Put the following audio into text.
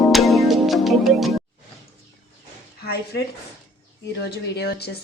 Hi friends, ఈరోజు video వచ్చేసి.